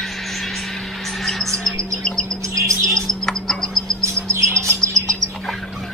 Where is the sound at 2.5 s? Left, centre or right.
Right.